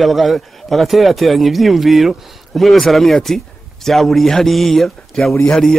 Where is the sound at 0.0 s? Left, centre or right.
Centre.